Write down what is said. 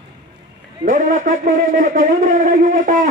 ನೋಡೋಣ, ಕಟ್ ಮಾಡುವ ಮೂಲಕ ಒಂದು ರನ್ಗಾಗಿ ಓಟ.